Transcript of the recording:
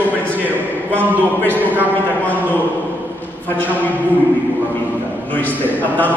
Pensiero, quando questo capita, quando facciamo i bulli con la vita, noi stessi, a danno.